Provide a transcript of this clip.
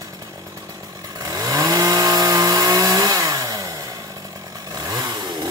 (no speech)